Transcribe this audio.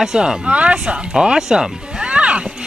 Awesome. Awesome. Awesome. Yeah.